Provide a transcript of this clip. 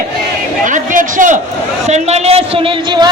अध्यक्ष सन्माननीय सुनीलजी.